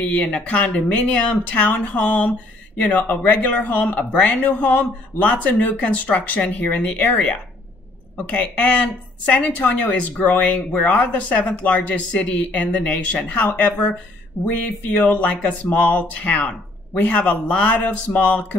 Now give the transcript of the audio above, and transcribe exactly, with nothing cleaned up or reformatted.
Be in a condominium, townhome, you know, a regular home, a brand new home, lots of new construction here in the area. Okay, and San Antonio is growing. We are the seventh largest city in the nation. However, we feel like a small town. We have a lot of small